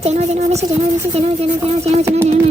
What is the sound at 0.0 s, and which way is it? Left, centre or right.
A woman's voice, right.